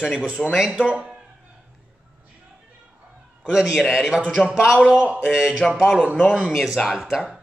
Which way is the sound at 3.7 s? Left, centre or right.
Centre.